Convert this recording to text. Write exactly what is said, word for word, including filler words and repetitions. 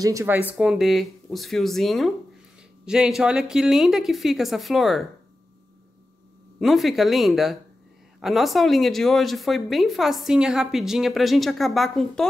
A gente vai esconder os fiozinhos. Gente, olha que linda que fica essa flor. Não fica linda? A nossa aulinha de hoje foi bem facinha, rapidinha, pra gente acabar com todo